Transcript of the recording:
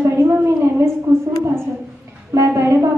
Badi mummy name is Kusum Paswan. My bade.